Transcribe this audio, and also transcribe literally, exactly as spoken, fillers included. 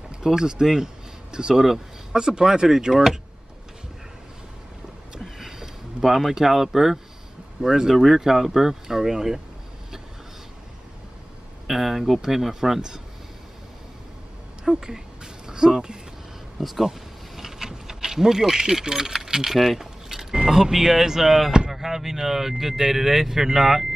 Closest thing to soda. What's the plan today, George? Buy my caliper. The Where is it? rear caliper. Oh, we out here. And go paint my front. Okay. So, okay. Let's go. Move your shit, George. Okay. I hope you guys uh, are having a good day today. If you're not,